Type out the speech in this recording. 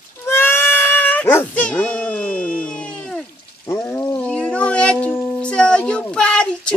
Roxanne! You don't have to sell your body to